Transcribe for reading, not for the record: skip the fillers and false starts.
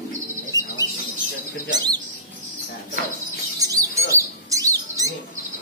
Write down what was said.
Ini awas ini, sudah digenjot. Nah, terus. Terus. Ini.